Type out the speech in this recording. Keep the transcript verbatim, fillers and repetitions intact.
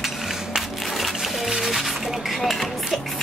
Okay, we're just gonna cut it in six.